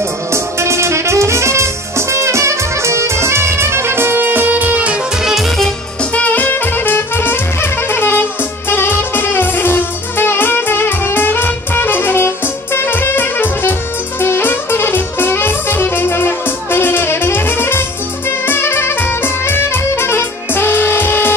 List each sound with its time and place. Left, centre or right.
0.3 s music: right
5.2 s music: centre
6.1 s music: left